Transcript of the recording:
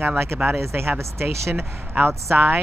I like about it is they have a station outside.